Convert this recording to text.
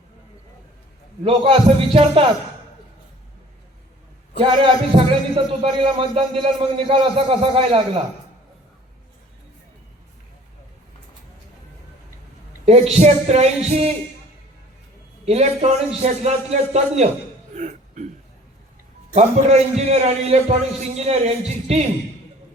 लोक असं विचारतात की अरे, आम्ही सगळ्यांनी तर तुतारीला मतदान दिलं, मग निकाल असा कसा काय लागला? 183 इलेक्ट्रॉनिक क्षेत्रातले तज्ज्ञ, कॉम्प्युटर इंजिनियर आणि इलेक्ट्रॉनिक्स इंजिनियर यांची टीम.